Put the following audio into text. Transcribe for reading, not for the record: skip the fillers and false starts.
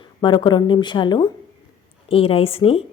మరొక 2 నిమిషాలు ఈ రైస్ని.